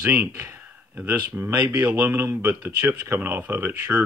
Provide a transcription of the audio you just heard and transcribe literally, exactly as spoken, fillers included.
Zinc. This may be aluminum, but the chips coming off of it sure.